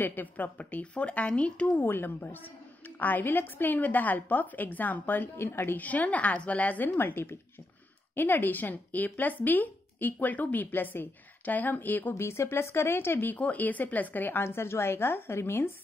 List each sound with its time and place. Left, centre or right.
0.0 s speech: left
1.8 s a woman's voice: left
5.4 s a woman's voice: left
5.8 s a woman's voice: left
6.8 s a woman's voice: left
12.1 s a woman's voice: left
13.3 s speech: left
14.4 s a woman's voice: left